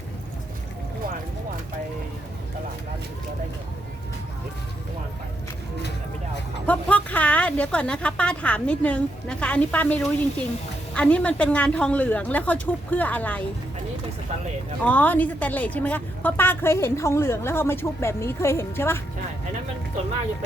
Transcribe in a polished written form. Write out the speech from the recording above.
เมื่อวานไปตลาดราชบุรีก็ได้เงิน เมื่อวานไปแต่ไม่ได้เอาเขา พ่อค้าเดี๋ยวก่อนนะคะ ป้าถามนิดนึงนะคะ อันนี้ป้าไม่รู้จริง ๆ อันนี้มันเป็นงานทองเหลืองแล้วเขาชุบเพื่ออะไร อันนี้เป็นสแตนเลสครับ อ๋อ นี่สแตนเลสใช่ไหมคะ เพราะป้าเคยเห็นทองเหลืองแล้วเขามาชุบแบบนี้เคยเห็นใช่ปะ ใช่อันนั้นมันส่วนมากจะ